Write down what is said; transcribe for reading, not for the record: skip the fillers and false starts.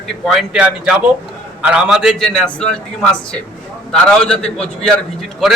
পয়েন্টে আমি যাব, আর আমাদের যে ন্যাশনাল টিম আসছে তারাও যাতে কোচবিহার ভিজিট করে।